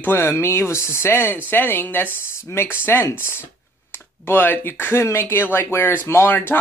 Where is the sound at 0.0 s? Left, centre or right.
Left.